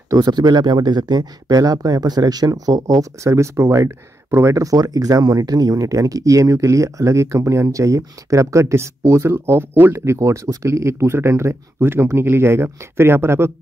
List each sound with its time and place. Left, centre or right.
0.1 s speech: right